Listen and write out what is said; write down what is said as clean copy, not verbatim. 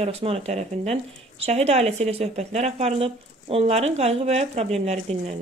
Osmanov tərəfindən şəhid ailəsi ilə söhbətlər aparılıb, onların qayğı və problemləri dinlənilib.